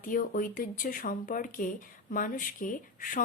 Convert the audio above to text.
ঐতিহ্য সম্পর্কে মানুষকে।